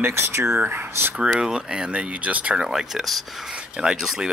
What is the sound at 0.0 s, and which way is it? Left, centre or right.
Speech, right.